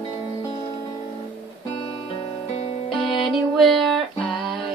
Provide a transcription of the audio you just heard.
Anywhere I